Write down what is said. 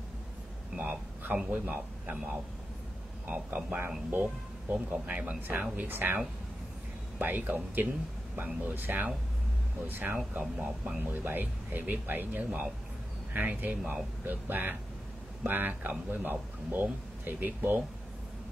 1, 0 với 1 là 1, 1 cộng 3 bằng 4, 4 cộng 2 bằng 6, viết 6. 7 cộng 9 bằng 16, 16 cộng 1 bằng 17 thì viết 7 nhớ 1. 2 thêm 1 được 3, 3 cộng với 1 bằng 4 thì viết 4.